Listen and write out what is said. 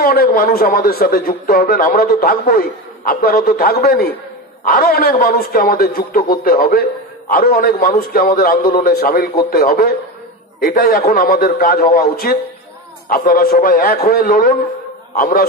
অনেক মানুষ আমাদের সাথে যুক্ত হবেন, আমরা তো থাকবোই, আপনারা তো থাকবেনই। আরো অনেক মানুষকে আমাদের যুক্ত করতে হবে, আরো অনেক মানুষকে আমাদের আন্দোলনে সামিল করতে হবে। এটাই এখন আমাদের কাজ হওয়া উচিত। আপনারা সবাই এক হয়ে লড়ুন। আমরা।